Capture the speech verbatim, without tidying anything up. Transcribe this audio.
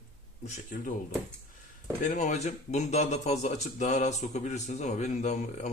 Bu şekilde oldu. Benim amacım bunu daha da fazla açıp daha rahat sokabilirsiniz ama benim de.